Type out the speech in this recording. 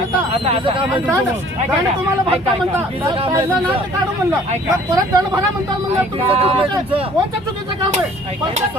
आता दंड तुम्हाला भरता म्हणता, काढलं ना ते काढू म्हणलं, मग परत दंड भरा म्हणता म्हणलं. तुम्ही चुकीचं आहे. कोणतं चुकीचं काम आहे? प्रत्येक.